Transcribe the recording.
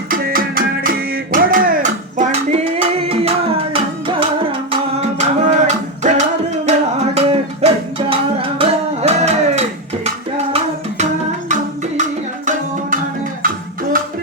தேனடி. வண்டியாழங்காரமாடு சிங்காரத்தான் நம்பி.